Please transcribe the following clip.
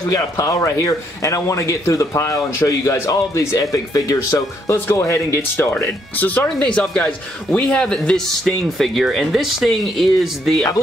We got a pile right here, and I want to get through the pile and show you guys all of these epic figures, so let's go ahead and get started. So starting things off, guys, we have this Sting figure, and this Sting is the, I believe